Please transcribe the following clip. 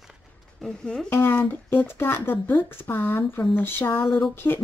And it's got the book spine from the Shy Little Kitten.